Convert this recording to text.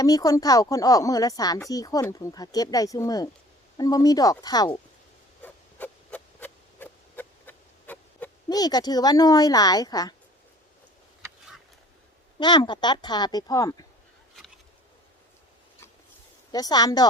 มีคนเข้าคนออกมื้อละสามสี่คนพุ้นค่ะ เก็บได้ซุมื้อ มันบ่มีดอกเฒ่า มีก็ถือว่าน้อยหลายค่ะ งามก็ตัดขาไปพร้อม เหลือสามดอก